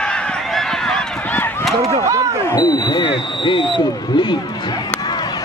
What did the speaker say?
Let it go, let it go. Oh, pass incomplete.